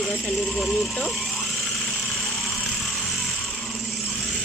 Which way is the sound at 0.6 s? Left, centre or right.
Centre.